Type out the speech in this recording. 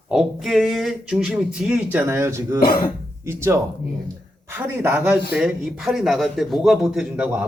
어깨의 중심이 뒤에 있잖아요, 지금. 있죠? 네. 팔이 나갈 때, 이 팔이 나갈 때 뭐가 보태준다고?